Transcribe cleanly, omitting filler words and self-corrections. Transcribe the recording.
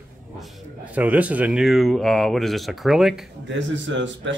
So this is a new, what is this, acrylic? This is a special.